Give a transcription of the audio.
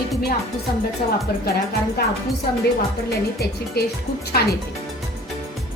तुम्ही हापूस आंब्याचा वापर करा, कारण का हापूस आंबे वापरल्याने त्याची टेस्ट खूप छान येते.